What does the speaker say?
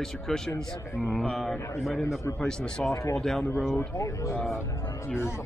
Your cushions. You might end up replacing the softwall down the road. Your